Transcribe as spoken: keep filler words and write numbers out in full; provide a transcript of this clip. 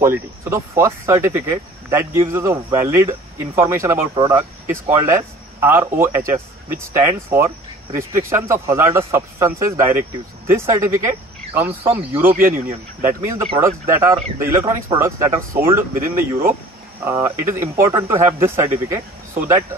Quality. So the first certificate that gives us a valid information about product is called as R O H S, which stands for Restrictions of Hazardous Substances Directives. This certificate comes from European Union. That means the products that are the electronics products that are sold within the Europe, uh, it is important to have this certificate so that